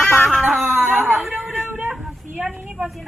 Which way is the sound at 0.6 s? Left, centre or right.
Right.